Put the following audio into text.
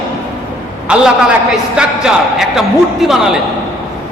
আল্লাহ তাআলা একটা স্ট্রাকচার, একটা মূর্তি বানালেন।